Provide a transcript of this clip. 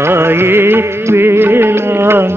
தாயே.